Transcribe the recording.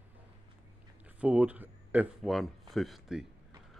Ford F-150.